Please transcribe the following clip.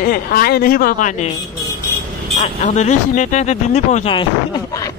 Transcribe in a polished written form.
आए नहीं पाने, हम रिस्क लेते हैं तो दिल्ली पहुँचाए।